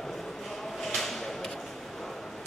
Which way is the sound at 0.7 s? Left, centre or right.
Centre.